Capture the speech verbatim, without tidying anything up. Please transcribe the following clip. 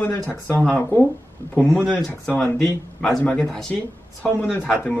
작성하고 본문을 작성한 뒤 마지막에 다시 서문을 다듬.